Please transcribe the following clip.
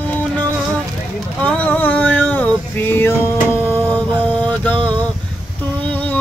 ना आया पिया वादा। तू।